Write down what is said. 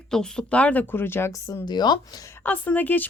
Dostluklar da kuracaksın diyor. Aslında geç.